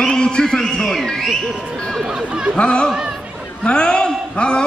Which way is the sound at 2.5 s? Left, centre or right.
Left.